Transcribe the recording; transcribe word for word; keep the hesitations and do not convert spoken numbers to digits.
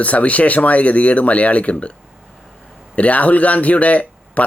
സവിശേഷമായ ഗതികേട് മലയാളിക്കുണ്ട്. രാഹുൽ ഗാന്ധിയുടെ.